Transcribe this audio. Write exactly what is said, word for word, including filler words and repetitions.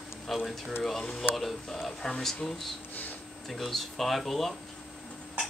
I went through a lot of uh, primary schools. I think it was five all up.